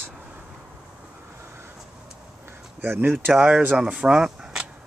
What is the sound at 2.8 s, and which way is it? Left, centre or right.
Speech, right.